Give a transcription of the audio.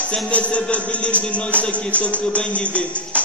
Sen de sevebilirdin oysa ki tıpkı ben gibi.